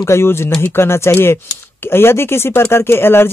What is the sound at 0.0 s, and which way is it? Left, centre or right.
Speech, left.